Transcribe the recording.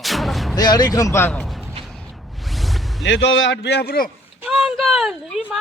તે અડીખમ પાછો. લે તો હવે હટ બે બ્રો. અંકલ.